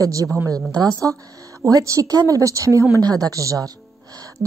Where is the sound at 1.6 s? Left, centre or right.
Right.